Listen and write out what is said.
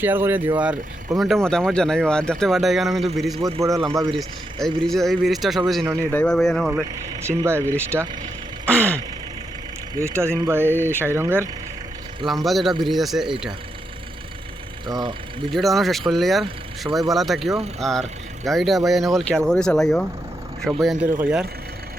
Share করে দিও আর কমেন্টের মতামত জানাইও। আর দেখতে পাটা এখানে কিন্তু ব্রিজ বহুত বড় লম্বা ব্রিজ। এই ব্রিজটা সবে চিননি, ড্রাইভার ভাই হলে চিনবা এই ব্রিজটা চিনবা, এই সাইরঙ্গের লম্বা যেটা ব্রিজ আছে এইটা। তো ভিডিওটা অনেক শেষ করলে আর সবাই ভালো থাকিও, আর গাড়িটা ভাই এনেকল খেয়াল করে চালাইও, সবাই আন্তরিক হইয়ার।